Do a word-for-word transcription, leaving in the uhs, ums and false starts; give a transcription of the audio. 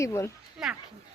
બોલ. નાખી.